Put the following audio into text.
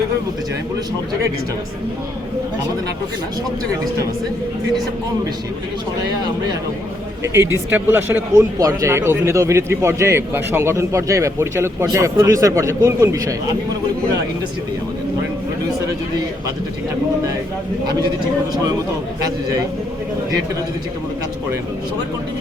ওইভাবে বলতে চাই, আমি বলি সব জায়গায় ডিস্টার্ব আছে, আমাদের নাটকে না, সব জায়গায় ডিস্টার্ব আছে। এই ডিস্টার্ব কম বেশি, ওটাকে সরাইয়া আমরাই আগাবো। এই ডিস্টার্বগুলো আসলে কোন পর্যায়ে, অভিনেতা অভিনেত্রী পর্যায়ে বা সংগঠন পর্যায়ে বা পরিচালক পর্যায়ে বা প্রডিউসার পর্যায়ে, কোন কোন বিষয়ে? আমি মনে করি পুরো ইন্ডাস্ট্রিতেই আমাদের, ধরেন প্রডিউসারে যদি বাজেটটা ঠিকঠাক মতো দেয়, আমি যদি ঠিক মতো সময় মতো কাজে যাই, ডিরেক্টররা যদি ঠিকঠাক মতো কাজ করেন, সবার কন্ট্রিবিউশন।